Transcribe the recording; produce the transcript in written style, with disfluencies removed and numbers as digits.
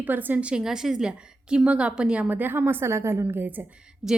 Percent शेंगा शिजल्या की मग आपण यामध्ये हा मसाला घालून घ्यायचा आहे.